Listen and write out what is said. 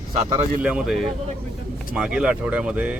सातारा जिल्ह्यामध्ये मागील आठवड्यामध्ये.